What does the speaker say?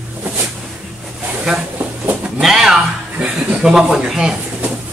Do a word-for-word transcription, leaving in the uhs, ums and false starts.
Okay? Now, come up on your hand.